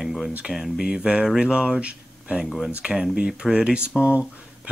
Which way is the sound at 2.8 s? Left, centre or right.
Centre.